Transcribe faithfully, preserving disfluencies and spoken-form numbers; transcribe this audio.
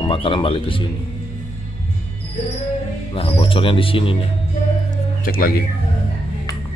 Pembakaran balik ke sini. Nah, bocornya di sini nih. Cek lagi.